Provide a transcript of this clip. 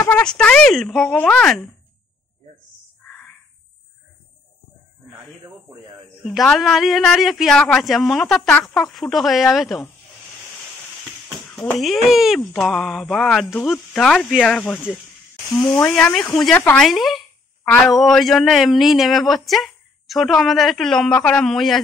পাড়া স্টাইল, ভগবান। ডাল নাড়িয়ে নাড়িয়ে পেয়ারা পাচ্ছে, মাথা টাক ফাক ফুটো হয়ে যাবে তো। ওরে বাবা, দুধ তার পেয়ারা পড়ছে। মই আমি খুঁজে পাইনি, আর ওই জন্য এমনিই নেমে পড়ছে। ছোট আমাদের একটু লম্বা করা মই আছে।